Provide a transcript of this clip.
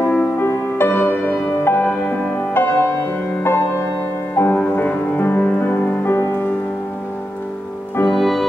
(no speech)